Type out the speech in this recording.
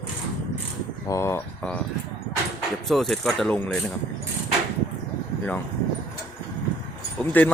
พอ เก็บโซ่เสร็จก็จะลงเลยนะครับ พี่น้อง ผมตื่น